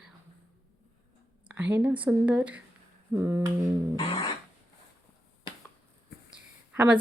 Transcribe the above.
आहे ना सुंदर? हा माझा.